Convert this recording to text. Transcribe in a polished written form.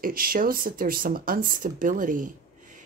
It shows that there's some instability.